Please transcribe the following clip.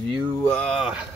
You